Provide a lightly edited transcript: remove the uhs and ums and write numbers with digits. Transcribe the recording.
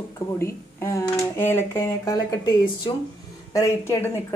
ചുക്ക് പൊടി ഏലക്കതിനേക്കാളൊക്കെ ടേസ്റ്റും വെറൈറ്റി ആയിട്ട് നിൽക്കുന്ന.